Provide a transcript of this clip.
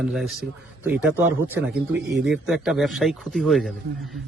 এসেছিল। তো এটা তো আর হচ্ছে না, কিন্তু এদের তো একটা ব্যবসায়িক ক্ষতি হয়ে যাবে।